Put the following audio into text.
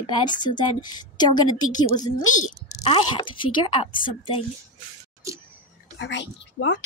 Bed, so then they're gonna think it was me. I had to figure out something. All right, walk.